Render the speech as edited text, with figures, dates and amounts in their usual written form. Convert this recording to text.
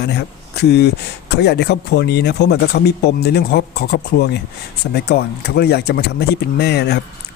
นะครับ คือเขาอยากได้ครอบครัวนี้นะเพราะเหมือนกับเขามีปมในเรื่องของครอบครัวไงสมัยก่อนเขาก็เลยอยากจะมาทำหน้าที่เป็นแม่นะครับ